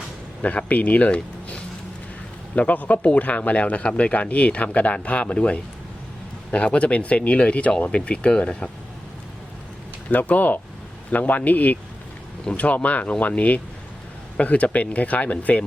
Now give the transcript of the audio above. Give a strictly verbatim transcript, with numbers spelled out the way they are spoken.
นะครับ ปีนี้เลย แล้วก็เขาก็ปูทางมาแล้วนะครับ โดยการที่ทำกระดานภาพมาด้วยนะครับ ก็จะเป็นเซตนี้เลยที่จะออกมาเป็น figure นะครับ แล้วก็รางวัลนี้อีก ผมชอบมากรางวัลนี้ ก็คือจะเป็นคล้ายๆเหมือน frame.